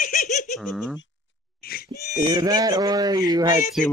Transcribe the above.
Hmm? Either that or you had too